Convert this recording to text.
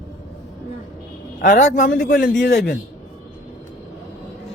আর রাখ, আপনি তো কইলেন দিয়ে যাইবেন।